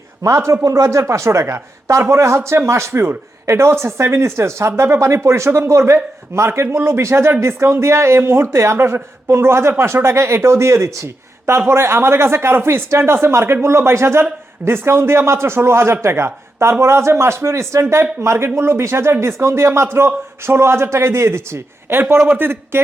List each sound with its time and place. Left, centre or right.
0.2 s speech: right